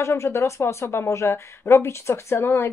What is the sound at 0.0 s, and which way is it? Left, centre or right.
A woman's voice, left.